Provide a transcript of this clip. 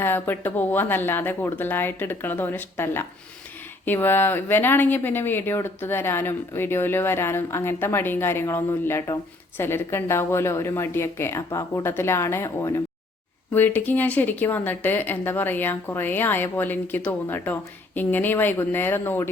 പെട്ടു പോവുക കൂടുതലായിട്ട് എടുക്കണത് ഓന് ഇഷ്ടമല്ല. ഇവനാണെങ്കിൽ പിന്നെ വീഡിയോ എടുത്തു തരാനും വീഡിയോയിൽ വരാനും അങ്ങനത്തെ മടിയും കാര്യങ്ങളൊന്നും ഇല്ല കേട്ടോ. ചിലർക്ക് ഉണ്ടാവുമല്ലോ ഒരു മടിയൊക്കെ. അപ്പോൾ ആ കൂട്ടത്തിലാണ് ഓനും. വീട്ടിലേക്ക് ഞാൻ ശരിക്കും വന്നിട്ട് എന്താ പറയുക, കുറേ ആയ പോലെ എനിക്ക് തോന്നുന്നു കേട്ടോ. ഇങ്ങനെ ഈ വൈകുന്നേരം ഒന്ന് ഓടി.